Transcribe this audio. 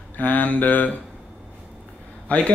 And I can